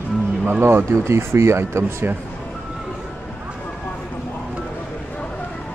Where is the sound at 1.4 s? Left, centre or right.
Right.